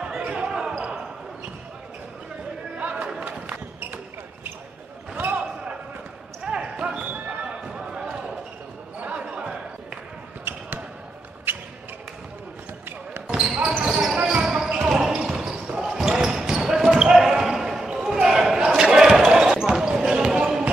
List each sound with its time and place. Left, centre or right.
0.2 s basketball bounce: right
2.8 s a sound: right
3.1 s basketball bounce: right
5.3 s basketball bounce: right
7.1 s basketball bounce: right
7.4 s basketball bounce: centre
9.0 s basketball bounce: right
11.5 s a sound: right
13.5 s basketball bounce: centre
13.8 s basketball bounce: centre